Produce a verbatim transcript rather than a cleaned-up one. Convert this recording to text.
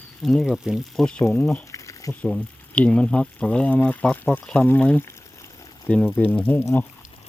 อันนี้ก็เป็นกุศลเนาะกุศลกิ่งมันหักก็เลยเอามาปักปักทำไว้ เป็นเป็นหูเนาะ